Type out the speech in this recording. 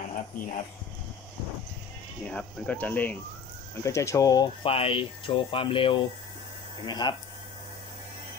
นะครับนี่นะครับ นี่นะครับมันก็จะเร่ง มันก็จะโชว์ไฟโชว์ความเร็ว เห็นไหมครับ